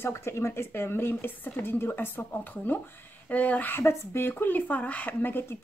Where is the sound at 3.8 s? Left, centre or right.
Left.